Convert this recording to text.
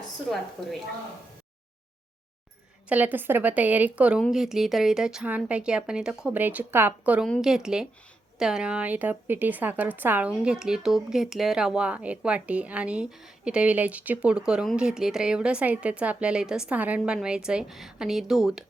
सुरुवात करूया. चला तर सर्व तयारी करून घेतली. तर इथं छानपैकी आपण इथं खोबऱ्याचे काप करून घेतले. तर इथं पिठी साखर चाळून घेतली, तूप घेतलं, रवा एक वाटी आणि इथं विलायचीची पूड करून घेतली. तर एवढं साहित्याचं आपल्याला इथं सारण बनवायचं आहे आणि दूध.